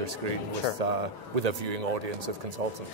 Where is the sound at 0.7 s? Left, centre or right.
Right.